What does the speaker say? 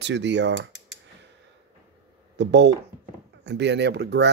To the bolt and being able to grab.